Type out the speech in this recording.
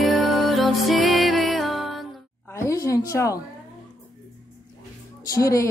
Aí, gente, ó, tirei.